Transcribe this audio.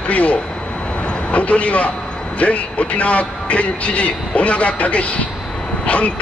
供養。ことには前沖縄県知事翁長雄志、反。